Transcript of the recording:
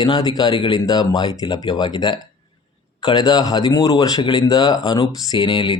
ಸೇನಾಧಿಕಾರಿಗಳಿಂದ ಮಾಹಿತಿ ಲಭ್ಯವಾಗಿದೆ. ಕಳೆದ 13 ವರ್ಷಗಳಿಂದ ಅನೂಪ್ ಸೇನೆಯಲ್ಲಿ.